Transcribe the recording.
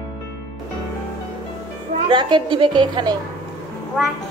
Bracket দিবে কে এখানে?